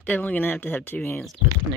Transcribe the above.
Definitely gonna have to have two hands to put the new